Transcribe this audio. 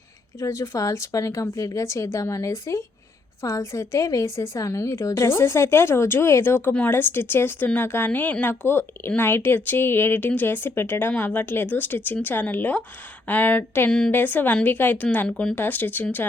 ఈరోజు ఫాల్స్ పని కంప్లీట్గా చేద్దామనేసి ఫాల్స్ అయితే వేసేసాను ఈరోజు. డ్రెస్సెస్ అయితే రోజు ఏదో ఒక మోడల్ స్టిచ్ చేస్తున్నా కానీ నాకు నైట్ వచ్చి ఎడిటింగ్ చేసి పెట్టడం అవ్వట్లేదు. స్టిచ్చింగ్ ఛానల్లో 10 డేస్ 1 వీక్ అవుతుంది అనుకుంటా స్టిచ్చింగ్.